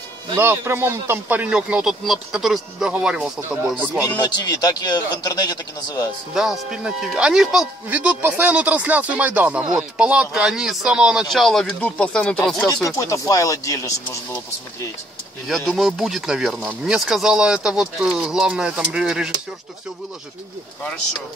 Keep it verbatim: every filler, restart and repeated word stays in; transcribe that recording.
Да, в прямом там паренек, на тот, на, который договаривался с тобой, выкладывал. Спільно Т В, так и в интернете так и называется. Да, Спільно Т В. Они по- ведут постоянную трансляцию Майдана. Вот, палатка, они с самого начала ведут постоянную А будет трансляцию. Какой-то файл отдельно, чтобы можно было посмотреть? Я думаю, будет, наверное. Мне сказала это вот э, главная там ре- режиссер, что все выложит. Хорошо.